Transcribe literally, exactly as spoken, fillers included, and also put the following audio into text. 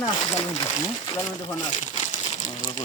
আছে জালের মধ্যে, জালের মধ্যে ফানা আছে।